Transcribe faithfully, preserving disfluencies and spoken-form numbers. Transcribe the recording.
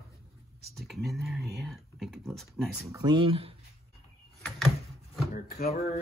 Stick them in there, yeah. Make it look nice and clean. Our cover.